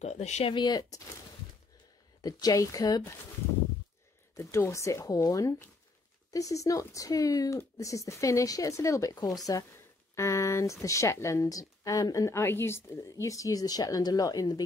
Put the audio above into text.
Got the Cheviot, the Jacob, the Dorset Horn. This is not too, this is the Finnish, yeah, it's a little bit coarser, and the Shetland. And I used to use the Shetland a lot in the